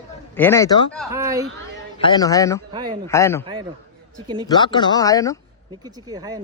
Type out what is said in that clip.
ಏನಾಯ್ತು? Hi. Hi ಅನು, hi ಅನು. Hi ಅನು. Hi ಅನು. Hi ಅನು. ಚಿಕ್ಕಿ ನಿಕ್ಕಿ. Block ಕಣೋ, hi ಅನು. ನಿಕ್ಕಿ ಚಿಕ್ಕಿ, hi.